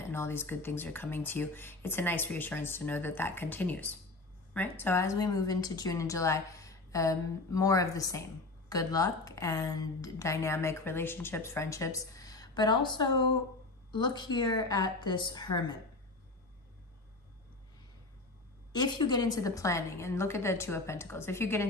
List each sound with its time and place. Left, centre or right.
0.1 s a woman's voice: centre
18.7 s a woman's voice: centre